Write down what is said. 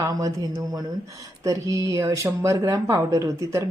कामधेनू म्हणून. तर ही 100 gram powder होती. तर.